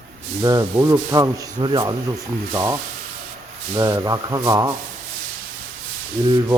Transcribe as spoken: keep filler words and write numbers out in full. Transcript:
네, 목욕탕 시설이 아주 좋습니다. 네, 라카가 일 번.